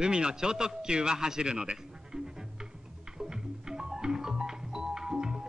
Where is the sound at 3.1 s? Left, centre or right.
Centre.